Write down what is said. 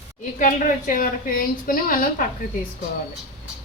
ఈ కలర్ వచ్చే వరకు వేయించుకుని మనం పక్కకు తీసుకోవాలి.